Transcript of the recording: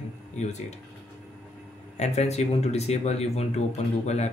use it. And friends, you want to disable, you want to open Google app.